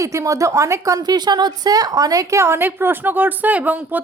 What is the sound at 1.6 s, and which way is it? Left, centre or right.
Speech, right.